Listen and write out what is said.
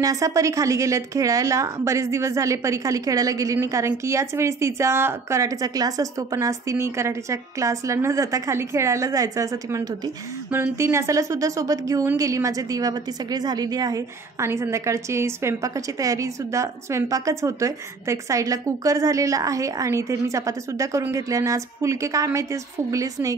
न्यासा परी खाली गेल्यात खेळायला. बरेच दिवस झाले परी खाली खेळायला गेली नाही, कारण की याच वेळेस तिचा कराटेचा क्लास असतो, पण आज तिने कराटेच्या क्लासला न जाता खाली खेळायला जायचं असं ती म्हणत होती, म्हणून ती न्यासाला सुद्धा सोबत घेऊन गेली. माझे दिवाबत्ती सगळे झालेली आहे आणि संध्याकाळची स्वयंपाकाची तयारीसुद्धा, स्वयंपाकच होतोय. तर एक साईडला कुकर झालेला आहे आणि इथे मी चपात्यासुद्धा करून घेतल्या आणि आज फुलके काय माहिती फुगलेच नाही.